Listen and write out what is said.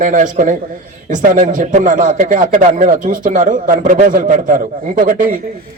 వేసుకొని ఇస్తానని చెప్పున్నాను అక్కకి. అక్క దాని మీద చూస్తున్నారు, దాని ప్రపోజల్ పెడతారు. ఇంకొకటి,